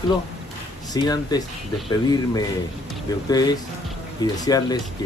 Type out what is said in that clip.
Sin antes despedirme de ustedes y desearles que